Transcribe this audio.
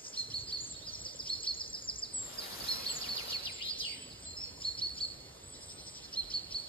(no speech)